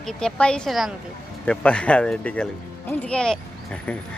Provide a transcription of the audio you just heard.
తెప్ప తీసడానికి. తెప్ప అది ఎంటికలు. ఎందుకలే.